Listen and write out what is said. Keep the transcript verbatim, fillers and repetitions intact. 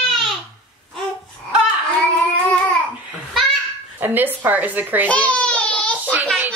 Ah! And this part is the craziest. She hates